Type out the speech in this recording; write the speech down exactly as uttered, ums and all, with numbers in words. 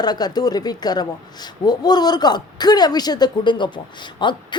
கத்து ரிபிக்கரவா. ஒவ்வொருவருக்கும் அக்கினி அபிஷேகத்தை கொடுங்கப்பா. அக்கினி.